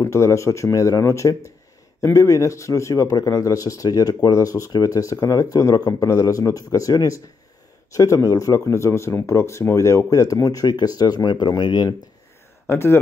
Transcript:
Punto de las 8:30 de la noche, en vivo y en exclusiva por el canal de las estrellas. Recuerda suscríbete a este canal activando la campana de las notificaciones. Soy tu amigo el Flaco y nos vemos en un próximo video. Cuídate mucho y que estés muy pero muy bien. Antes de